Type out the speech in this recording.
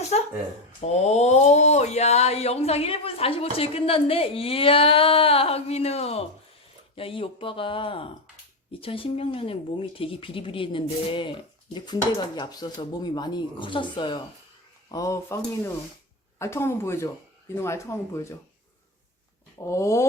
네. 오, 야, 이 영상 1분 45초에 끝났네. 이야, 황민우. 야, 이 오빠가 2016년에 몸이 되게 비리비리했는데, 이제 군대 가기 앞서서 몸이 많이 커졌어요. 어우, 황민우. 알통 한번 보여줘. 민우 알통 한번 보여줘. 오.